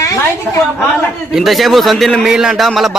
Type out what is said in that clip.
ఇంతసేపు సొంత ఇల్లు మీ ఇల్లు అంట, మళ్ళీ.